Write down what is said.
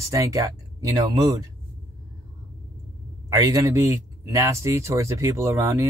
stank, mood? Are you going to be nasty towards the people around you?